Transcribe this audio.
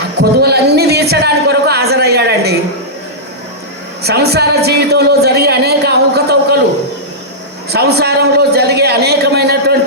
కొదువలన్నీ తీర్చడానికి కొరకు హాజరయ్యాడండి. సంసార జీవితంలో జరిగే అనేక అవకతవకలు, సంసారంలో జరిగే అనేకమైనటువంటి.